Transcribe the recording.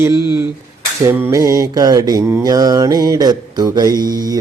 ചെമ്മേ കടിഞ്ഞാണിടത്തുകൈയിൽ.